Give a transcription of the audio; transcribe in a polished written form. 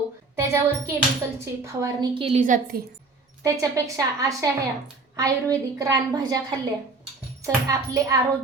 त्याच्यावर केमिकलची फवारणी केली जाते. त्याच्यापेक्षा अशा ह्या आयुर्वेदिक रानभाज्या खाल्ल्या तर आपले आरोग्य.